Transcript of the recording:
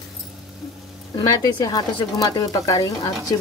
मैं तो इसे हाथों से घुमाते हुए पका रही हूँ, आप।